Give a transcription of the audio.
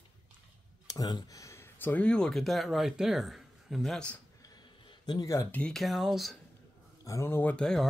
And so you look at that right there, and that's, then you got decals. I don't know what they are.